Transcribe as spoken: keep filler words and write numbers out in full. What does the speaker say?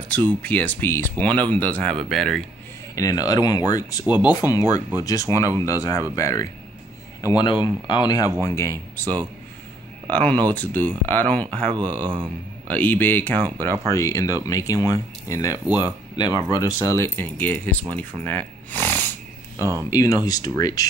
Two P S Ps, but one of them doesn't have a battery, and then the other one works. Well, both of them work, but just one of them doesn't have a battery, and one of them, I only have one game, so I don't know what to do. I don't have a um a eBay account, but I'll probably end up making one and let well let my brother sell it and get his money from that. Um, even though he's too rich.